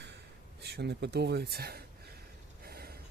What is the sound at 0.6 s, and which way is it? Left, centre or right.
Speech, right.